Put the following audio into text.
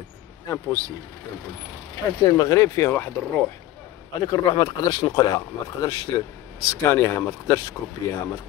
Impossible، impossible. حيت المغرب فيه واحد الروح، هذيك الروح ما تقدرش تنقلها، ما تقدرش تسكانيها، ما تقدرش تكوبيها، ما.